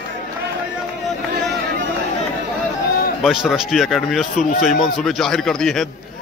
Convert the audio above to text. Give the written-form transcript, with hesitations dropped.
भाई सृष्टि एकेडमी ने शुरू से ही मंसूबे जाहिर कर दिए हैं।